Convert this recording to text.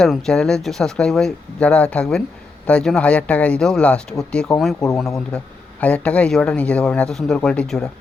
চ্যানেলের সাবস্ক্রাইবার যারা থাকবেন তাদের জন্য 1000 টাকায় দিয়ে দেবো লাস্ট, ওর থেকে কম আমি করবো না বন্ধুরা। 1000 টাকা এই জোড়াটা নিয়ে যেতে পারবেন, এত সুন্দর কোয়ালিটির জোড়া।